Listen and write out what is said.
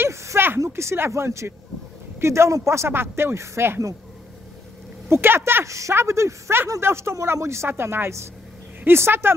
Inferno que se levante, que Deus não possa bater o inferno. Porque até a chave do inferno Deus tomou na mão de Satanás. E Satanás